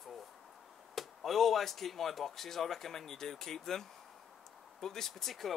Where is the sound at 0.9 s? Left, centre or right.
Centre.